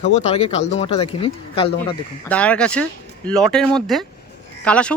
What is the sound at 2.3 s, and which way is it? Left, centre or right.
Speech, centre.